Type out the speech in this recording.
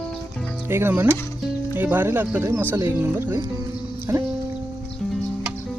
एक नंबर ना, हे भारी लागतं रे मसाले, एक नंबर रे, है ना.